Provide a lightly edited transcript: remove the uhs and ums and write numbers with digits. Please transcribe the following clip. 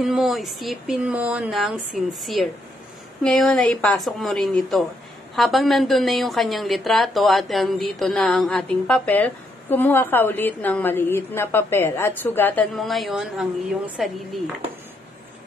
Mo, isipin mo ng sincere. Ngayon ay ipasok mo rin ito. Habang nandun na yung kanyang litrato at andito na ang ating papel, kumuha ka ulit ng maliit na papel at sugatan mo ngayon ang iyong sarili.